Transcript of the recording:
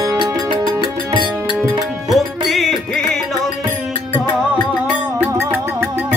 ভক্তিহীন।